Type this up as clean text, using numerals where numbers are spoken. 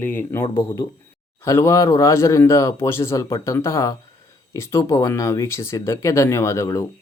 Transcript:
ನೋಡಬಹುದು. ಹಲವಾರು ರಾಜರಿಂದ ಪೋಷಿಸಲ್ಪಟ್ಟಂತಹ ಈ ಸ್ತೂಪವನ್ನು ವೀಕ್ಷಿಸಿದ್ದಕ್ಕೆ ಧನ್ಯವಾದಗಳು.